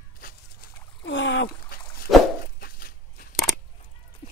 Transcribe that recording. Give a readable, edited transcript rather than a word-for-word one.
Wow.